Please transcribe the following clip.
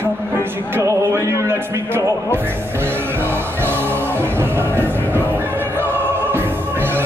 Come easy go, when you let me go.